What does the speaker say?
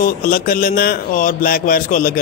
अलग कर लेना है और ब्लैक वायर्स को अलग।